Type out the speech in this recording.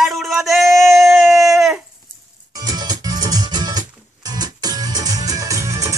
उड़वा दे।